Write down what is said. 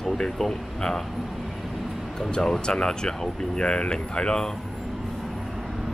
土地公啊，咁就鎮壓住後邊嘅靈體啦。